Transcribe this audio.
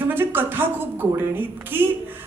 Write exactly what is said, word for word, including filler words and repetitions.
म्हणजे कथा खूप गोड आहे आणि इतकी.